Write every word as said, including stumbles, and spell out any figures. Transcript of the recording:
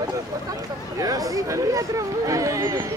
Yes.